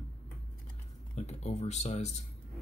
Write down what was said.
Like an oversized.